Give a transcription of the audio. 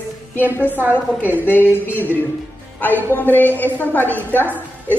Bien pesado porque es de vidrio. Ahí pondré estas varitas.